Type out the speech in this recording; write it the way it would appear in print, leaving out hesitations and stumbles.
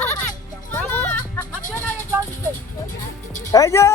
এই যে।